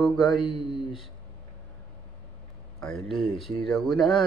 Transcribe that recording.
गरी अहिले श्री रघुनाथ।